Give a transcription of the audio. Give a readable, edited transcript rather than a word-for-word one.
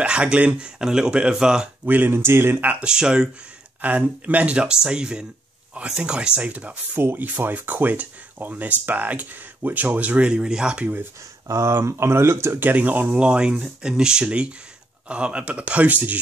Haggling and a little bit of wheeling and dealing at the show, and ended up saving, I think I saved about 45 quid on this bag, which I was really, really happy with. I mean, I looked at getting it online initially, but the postage is